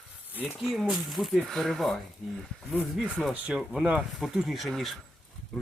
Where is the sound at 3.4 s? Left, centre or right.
Centre.